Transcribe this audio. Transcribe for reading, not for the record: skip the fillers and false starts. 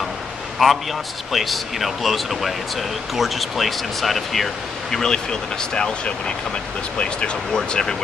Ambiance, this place, you know, blows it away. It's a gorgeous place inside of here. You really feel the nostalgia when you come into this place. There's awards everywhere.